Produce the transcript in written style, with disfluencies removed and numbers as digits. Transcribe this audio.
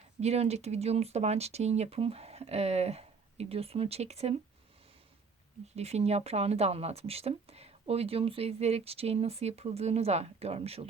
Bir önceki videomuzda ben çiçeğin yapım videosunu çektim. Lifin yaprağını da anlatmıştım. O videomuzu izleyerek çiçeğin nasıl yapıldığını da görmüş olursunuz.